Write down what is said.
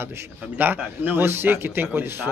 Tá? Você que tem condições.